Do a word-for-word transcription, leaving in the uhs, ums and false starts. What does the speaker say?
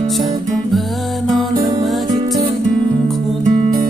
ฉันพร่ำเพ้อนอนละเมอคิดถึงคุณ